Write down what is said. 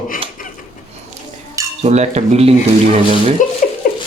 চলে একটা বিল্ডিং তৈরি হয়ে যাবে।